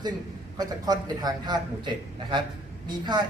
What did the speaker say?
ซึ่งก็จะค่อนไปทางธาตุหมู่7นะครับ มีค่า